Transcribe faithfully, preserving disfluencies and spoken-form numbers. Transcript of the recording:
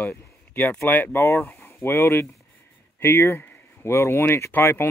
But got flat bar welded here, weld a one inch pipe on.